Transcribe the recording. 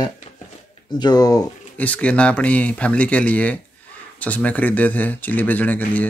जो इसके ना अपनी फैमिली के लिए चश्मे खरीदे थे चिली भेजने के लिए।